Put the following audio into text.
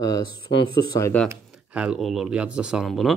Sonsuz sayda həll olurdu. Yadınıza salın bunu.